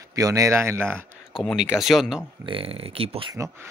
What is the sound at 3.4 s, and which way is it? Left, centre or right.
Speech, right.